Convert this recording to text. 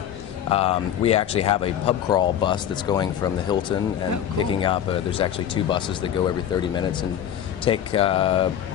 We actually have a pub crawl bus that's going from the Hilton and picking up. There's actually two buses that go every 30 minutes and take.